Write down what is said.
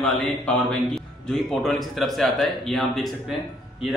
वाले हैं power bank की, जो कि पोर्ट्रोनिक्स की तरफ से आता है। ये आप देख सकते हैं, ये।